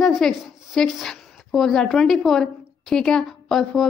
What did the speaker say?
6 6 4 ज़ा 24, ठीक है, और 4।